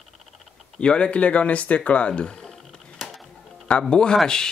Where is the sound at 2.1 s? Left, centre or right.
Centre.